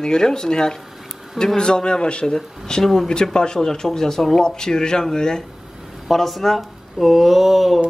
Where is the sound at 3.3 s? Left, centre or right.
Left.